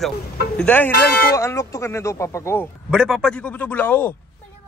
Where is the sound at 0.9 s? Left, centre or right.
Left.